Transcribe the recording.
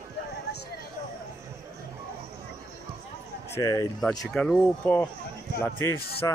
C'è il Bacigalupo, la Tessa.